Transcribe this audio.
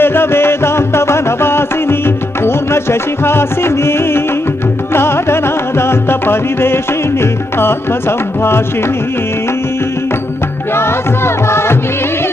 వేద వేదాంత వనవాసిని పూర్ణ శశిహాసిని నాదనాదాంత పరివేషిణి ఆత్మ సంభాషిణి. వ్యాసవాణి.